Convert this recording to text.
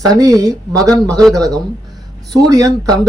சனி மகன் மகள் கிரகம், சூரியன் தந்தை.